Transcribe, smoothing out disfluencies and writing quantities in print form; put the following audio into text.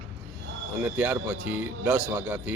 અને ત્યાર પછી 10 વાગ્યાથી.